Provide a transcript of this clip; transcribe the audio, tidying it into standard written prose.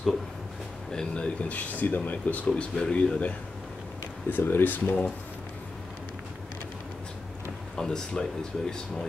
And you can see the microscope is very there. It's a very small. On the slide, it's very small.